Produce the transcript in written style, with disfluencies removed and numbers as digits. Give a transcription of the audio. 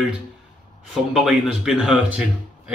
Thumbelina's been hurting.